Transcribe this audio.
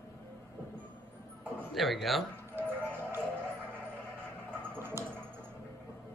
There we go.